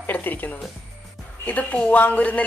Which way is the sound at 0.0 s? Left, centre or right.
Left.